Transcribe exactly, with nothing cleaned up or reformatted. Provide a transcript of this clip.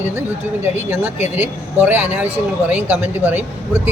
യൂട്യൂബിന്റെ അടി ഞങ്ങൾക്കെതിരെ കുറേ അനാവശ്യങ്ങൾ പറയും, കമൻറ്റ് പറയും, വൃത്തി.